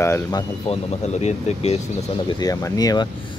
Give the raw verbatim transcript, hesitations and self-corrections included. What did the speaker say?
Al, más al fondo, más al oriente, que es una zona que se llama Nieva.